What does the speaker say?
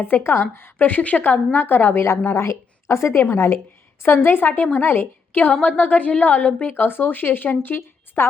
काम प्रशिक्षकांना करावे लागणार आहे, असे ते म्हणाले. संजय साठे म्हणाले की अहमदनगर जिल्हा ऑलिम्पिक असोसिएशनची स्थापना.